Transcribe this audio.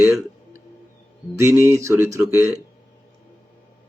দিনী চরিত্রকে।